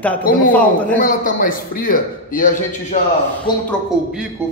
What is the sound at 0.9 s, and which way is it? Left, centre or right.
A man's voice, left.